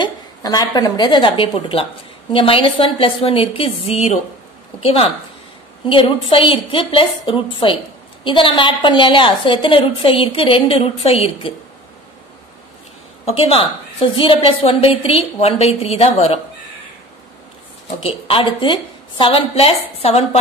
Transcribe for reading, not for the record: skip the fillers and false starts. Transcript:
நம்ம ஆட் பண்ண முடியாது, அதை அப்படியே போட்டுக்கலாம். இங்க -1 + 1 இருக்கு, 0. ஓகேவா? இங்க √5 இருக்கு, பிளஸ் √5. இதை நம்ம ஆட் பண்ணலாம் இல்லையா? ஸோ எத்தனை √5 இருக்கு? ரெண்டு √5 இருக்கு. ஓகேவா? So 0 plus 1 by 3, 1 by 3 தான் வரும். ஓகே, அடுத்து 7 plus 7.